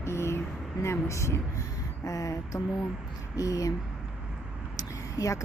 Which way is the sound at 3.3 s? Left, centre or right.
Left.